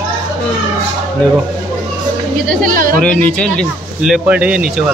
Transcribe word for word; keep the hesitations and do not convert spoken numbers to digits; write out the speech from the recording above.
देखो। ये तो ऐसे लग रहा और ये नीचे लेपर्ड है, ये नीचे वाला।